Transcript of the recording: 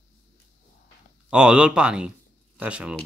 O, Lopunny. Też ją lubię.